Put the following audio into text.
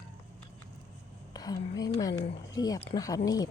ทำให้มันเรียบนะคะหนีบ